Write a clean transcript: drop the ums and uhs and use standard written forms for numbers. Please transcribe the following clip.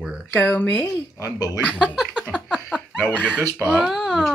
Go me. Unbelievable. Now we'll get this pile.